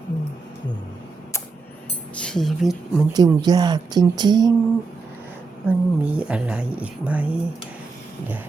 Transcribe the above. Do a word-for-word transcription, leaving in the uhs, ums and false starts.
ชีวิตมันยุ่งยากจริงๆ มันมีอะไรอีกไหม เดี๋ยว